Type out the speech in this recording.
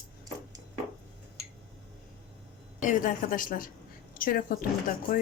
Evet arkadaşlar, çörek otumu da koyuyorum.